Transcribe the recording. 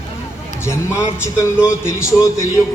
జన్మార్జితంలో తెలిసో తెలియక.